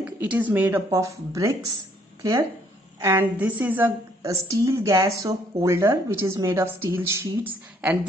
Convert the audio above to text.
It is made up of bricks, clear? And this is a steel gas holder which is made of steel sheets, and